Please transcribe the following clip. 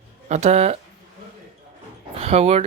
आता हावर्ड.